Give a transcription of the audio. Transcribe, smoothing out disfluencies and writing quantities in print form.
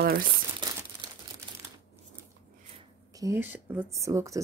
Okay, let's look to